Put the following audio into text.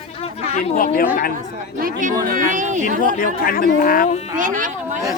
กินพวกเดียวกัน ไม่เป็นไร กินพวกเดียวกันมันบาป เนี่ยนี่